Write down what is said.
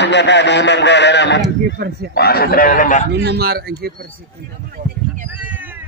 Tadi Imam Gole namun masih terlalu lemah. Memar kiper.